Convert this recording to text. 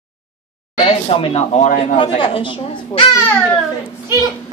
They didn't tell me nothing. All I know is I got insurance for it, so you can get it fixed.